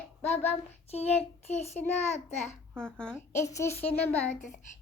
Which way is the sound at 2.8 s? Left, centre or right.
Centre.